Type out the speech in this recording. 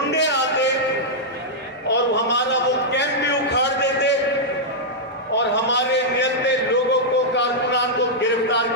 गुंडे आते और हमारा वो कैंप भी उखाड़ देते और हमारे निहत्थे लोगों को, कारकुनान को गिरफ्तार।